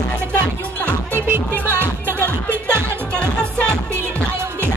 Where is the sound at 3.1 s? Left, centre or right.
Centre.